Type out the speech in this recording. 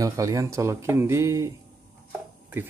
Kalian colokin di TV.